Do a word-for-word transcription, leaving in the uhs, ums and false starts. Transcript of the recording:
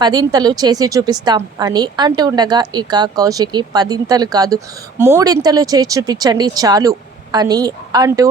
పదింతలు చేసి చూపిస్తాం అని అంటూ ఉండగా, ఇక కౌశికి పదింతలు కాదు మూడింతలు చేసి చూపించండి చాలు అని అంటూ.